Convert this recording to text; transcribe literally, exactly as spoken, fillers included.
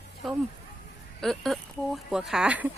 ชม เออเออโอ้ยปวดขา